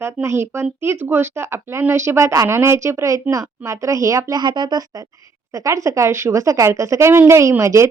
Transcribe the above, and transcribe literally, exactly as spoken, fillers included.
नाही, पण तीच गोष्ट आपल्या नशिबात आणण्याचे प्रयत्न मात्र हे आपल्या हातात असतात. सकाळ सकाळ शुभ सकाळ. कसं काय मंडळी, मजेत?